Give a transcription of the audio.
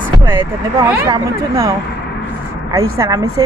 Bicicleta, não vai mostrar muito não. A gente tá na.